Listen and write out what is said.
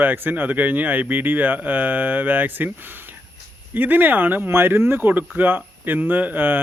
Vaccine, അത് കഴിഞ്ഞ് IBD vaccine. ഇതിനെയാണ് മരുന്ന് കൊടുക്കുക എന്ന്.